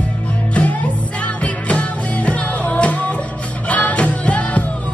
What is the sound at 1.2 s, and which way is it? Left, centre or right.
Music, left.